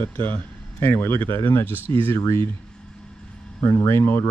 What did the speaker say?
But anyway, look at that. Isn't that just easy to read? We're in rain mode.